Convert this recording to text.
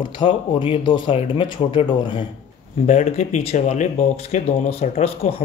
था और ये दो साइड में छोटे डोर हैं। बेड के पीछे वाले बॉक्स के दोनों शटर्स को हम।